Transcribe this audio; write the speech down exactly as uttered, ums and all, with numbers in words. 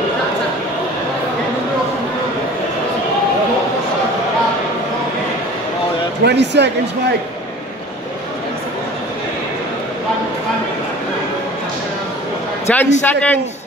twenty seconds, Mike. Ten seconds.